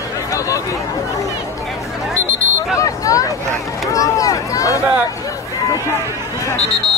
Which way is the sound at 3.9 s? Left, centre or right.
Left.